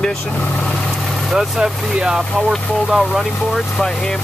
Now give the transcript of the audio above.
Condition. Does have the power fold-out running boards by